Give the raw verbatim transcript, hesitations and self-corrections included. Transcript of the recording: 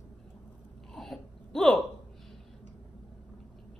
Look.